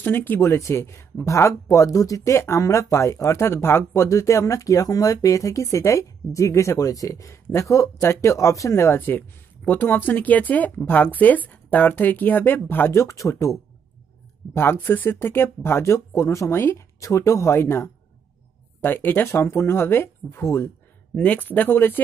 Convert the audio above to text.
কি বলেছে? ভাগ পদ্ধতিতে আমরা পাই, অর্থাৎ ভাগ পদ্ধতিতে আমরা কীরকমভাবে পেয়ে থাকি সেটাই জিজ্ঞাসা করেছে। দেখো চারটে অপশান দেওয়া আছে। প্রথম অপশানে কি আছে? ভাগশেষ, তার থেকে কি হবে? ভাজক ছোট। ভাগশেষের থেকে ভাজক কোনো সময়ই ছোট হয় না, তাই এটা সম্পূর্ণভাবে ভুল। নেক্সট দেখো বলেছে।